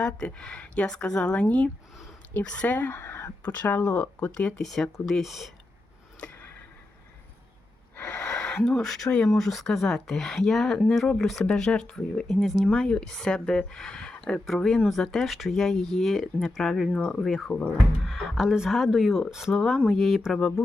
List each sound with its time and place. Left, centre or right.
0.0 s speech: centre; by 3.2 s left
3.4 s speech: centre
6.1 s a sound: centre
7.9 s gasp: left
8.3 s speech: centre
16.9 s speech: centre